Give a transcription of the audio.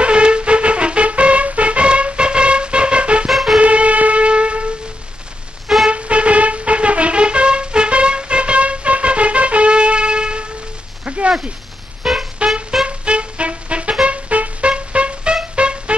駆け足。